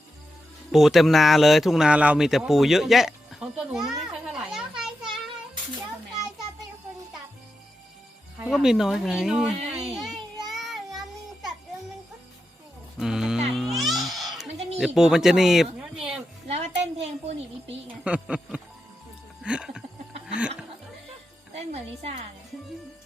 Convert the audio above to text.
ปูเต็มนาเลย ทุ่งนาเรามีแต่ปูเยอะแยะ ของตัวหนูมันไม่ค่อยเท่าไหร่ แล้วใครจะให้แล้วใครจะเป็นคนจับ ใครอะ ก็มีน้อยไง น้อยไง ไม่ได้แล้วมันจับแล้วมันก็ อืม มันจะหนีบ เดี๋ยวปูมันจะหนีบ เนี่ย แล้วก็เต้นเพลงปูหนีบอีปีไง เต้นเหมือนลิซ่าไง